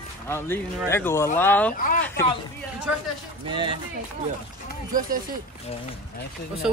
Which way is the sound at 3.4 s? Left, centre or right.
Centre.